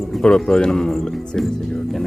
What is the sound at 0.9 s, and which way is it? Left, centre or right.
Speech, centre.